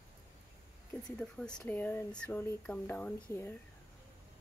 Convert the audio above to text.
You can see the first layer and slowly come down here.